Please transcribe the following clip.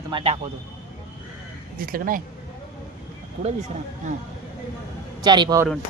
तुम्हाला दाखवतो. दिसलं का नाही? कुठं दिसणार? हां, चारी पॉवर.